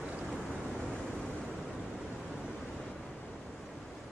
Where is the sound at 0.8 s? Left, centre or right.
Left.